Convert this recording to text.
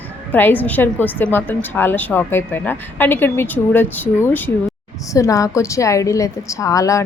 Price విషయానికి వస్తే మాత్రం చాలా షాక్ అయిపోయినా. అండ్ ఇక్కడ మీరు చూడొచ్చు శివ. సో నాకు వచ్చే ఐడియాలు అయితే చాలా.